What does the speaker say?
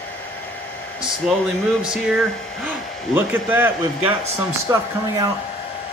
Slowly moves here. Look at that. We've got some stuff coming out.